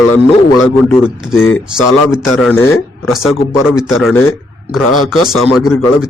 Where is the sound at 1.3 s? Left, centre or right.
Left.